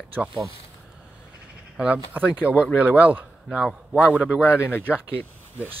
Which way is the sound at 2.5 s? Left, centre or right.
Centre.